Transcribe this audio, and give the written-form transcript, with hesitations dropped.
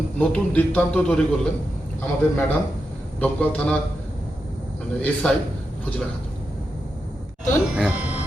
নতুন বৃত্তান্ত তৈরি করলেন আমাদের ম্যাডাম ডোমকল থানার মানে এসআই ফজিলা খাতুন। হ্যাঁ।